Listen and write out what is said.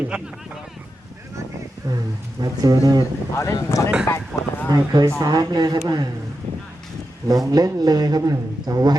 แมทธิวนี่ เขาเล่น8คน ไม่เคยซ้อมเลยครับ ลงเล่นเลยครับจะไว